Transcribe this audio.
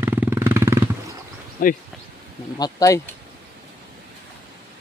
Ay, namatay.